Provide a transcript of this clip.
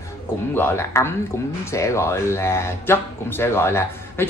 Cũng gọi là ấm, cũng sẽ gọi là chất, cũng sẽ gọi là nói.